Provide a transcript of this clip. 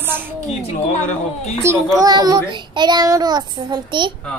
କି ବ୍ଲଗରେ ହବ କି? ଚିଙ୍କୁ ମାମୁଁ ଏଇଟା ଆମର ବସୁଛନ୍ତି।